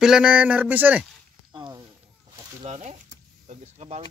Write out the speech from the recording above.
Pila na harbisan eh? Ah, kapila na eh. Tagis ka.